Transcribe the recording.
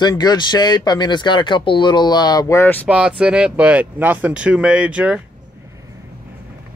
It's in good shape. I mean, it's got a couple little wear spots in it, but nothing too major.